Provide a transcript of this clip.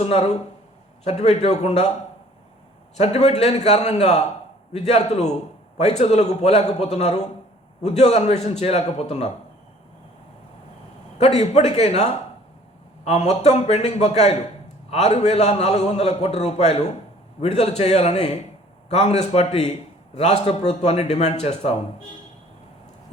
ఉన్నారు సర్టిఫికేట్ ఇవ్వకుండా. సర్టిఫికేట్ లేని కారణంగా విద్యార్థులు పై చదువులకు పోలేకపోతున్నారు, ఉద్యోగ అన్వేషణ చేయలేకపోతున్నారు. కాబట్టి ఇప్పటికైనా ఆ మొత్తం పెండింగ్ బకాయిలు 6,400 కోట్ల రూపాయలు విడుదల చేయాలని కాంగ్రెస్ పార్టీ రాష్ట్ర ప్రభుత్వాన్ని డిమాండ్ చేస్తూ ఉంది.